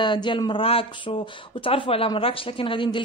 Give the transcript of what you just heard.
ديال مراكش وتعرفوا على مراكش، لكن غادي ندير.